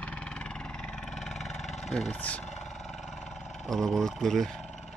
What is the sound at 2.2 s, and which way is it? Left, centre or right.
Speech, left.